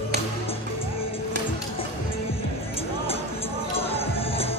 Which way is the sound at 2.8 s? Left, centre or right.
Centre.